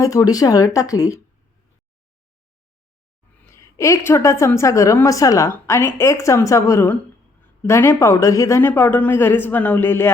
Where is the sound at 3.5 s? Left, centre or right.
Left.